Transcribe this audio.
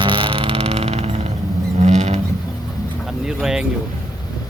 คันนี้แรงอยู่